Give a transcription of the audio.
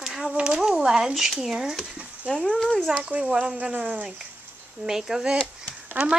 I have a little ledge here. I don't know exactly what I'm gonna like make of it. I might